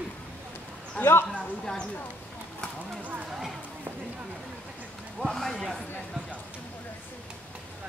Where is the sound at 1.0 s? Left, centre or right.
Left.